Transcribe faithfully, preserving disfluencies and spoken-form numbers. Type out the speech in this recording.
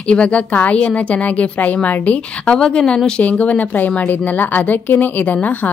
ಇವಾಗ ಕಾಯಿಯನ್ನು ಚೆನ್ನಾಗಿ ಫ್ರೈ ಮಾಡಿ, ಅವಾಗ ನಾನು ಶೇಂಗವನ್ನು ಫ್ರೈ ಮಾಡಿದ್ನಲ್ಲ ಅದಕ್ಕೇನೆ ಇದನ್ನು.